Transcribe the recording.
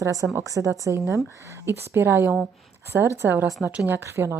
Stresem oksydacyjnym i wspierają serce oraz naczynia krwionośne.